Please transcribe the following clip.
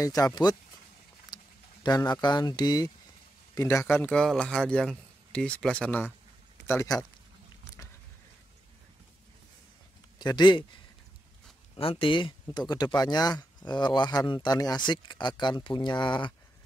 Cabut dan akan dipindahkan ke lahan yang di sebelah sana. Kita lihat. Jadi nanti untuk kedepannya lahan Tani Asik akan punya.